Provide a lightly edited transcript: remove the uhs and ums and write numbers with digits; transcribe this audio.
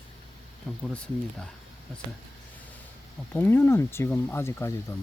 좀 그렇습니다. 그래서 복류는 지금 아직까지도.